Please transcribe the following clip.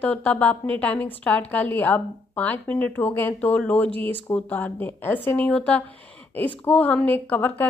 तो तब आपने टाइमिंग स्टार्ट कर ली, अब 5 मिनट हो गए तो लो जी इसको उतार दें, ऐसे नहीं होता। इसको हमने कवर कर।